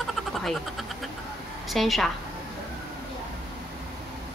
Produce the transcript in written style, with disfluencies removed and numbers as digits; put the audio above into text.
Okay. Pasensya.